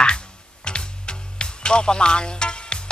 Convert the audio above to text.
ก็ประมาณ